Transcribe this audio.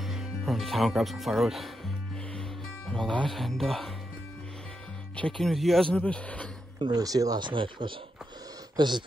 Run to town, grab some firewood and all that, and check in with you guys in a bit. Didn't really see it last night, but this is